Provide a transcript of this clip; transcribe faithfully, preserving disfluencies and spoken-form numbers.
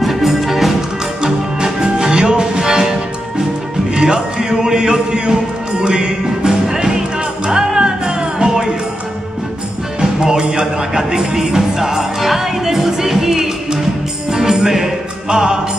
Jo, jo ti Juli, jo ti Juli, Velika parada, moja, moja draga deklica. Ajde muziki. Lepa.